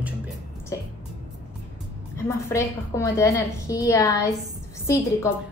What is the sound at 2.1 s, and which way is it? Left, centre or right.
A woman's voice, centre.